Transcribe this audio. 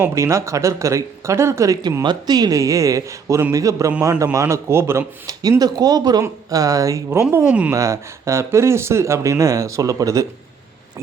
அப்படின்னா கடற்கரைக்கு மத்தியிலேயே ஒரு மிக பிரம்மாண்டமான கோபுரம். இந்த கோபுரம் ரொம்பவும் பெருசு அப்படின்னு சொல்லப்படுது.